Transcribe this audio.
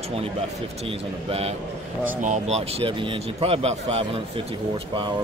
20 by 15s on the back. Wow. Small block Chevy engine, probably about 550 horsepower.